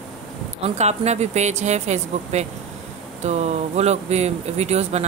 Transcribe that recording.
उनका अपना भी पेज है फेसबुक पे, तो वो लोग भी वीडियोस बना।